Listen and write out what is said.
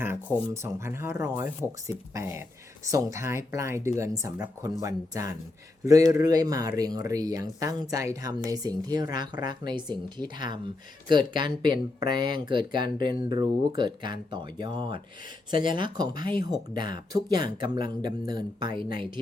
หาคม 2568 ส่งท้ายปลายเดือนสำหรับคนวันจันทร์ เรื่อยๆ มาเรียงเรียงๆตั้งใจทำในสิ่งที่รักรักในสิ่งที่ทำ เกิดการเปลี่ยนแปลง เกิดการเรียนรู้ เกิดการต่อยอด สัญลักษณ์ของไพ่หกดาบทุกอย่างกำลังดำเนินไปในทิศ